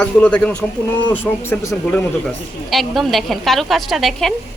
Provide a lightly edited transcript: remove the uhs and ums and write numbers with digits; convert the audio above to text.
কাজগুলো দেখেন, সম্পূর্ণ সব same to same গোল্ডের মতো কাজ। একদম দেখেন কারুকাজটা দেখেন।